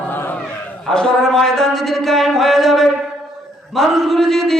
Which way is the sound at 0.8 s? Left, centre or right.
Centre.